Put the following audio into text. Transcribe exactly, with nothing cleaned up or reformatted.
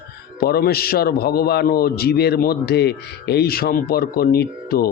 পরমেশ্বর ভগবান ও জীবের মধ্যে এই সম্পর্ক নিত্য।